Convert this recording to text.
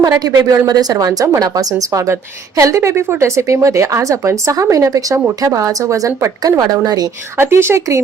Marathi baby वर्ल्डमध्ये सर्वांचं मनापासून स्वागत. Healthy baby food रेसिपीमध्ये आज आपण 6 महिन्यापेक्षा मोठ्या बाळाचं वजन पटकन वाढवणारी अतिशय क्रीमी.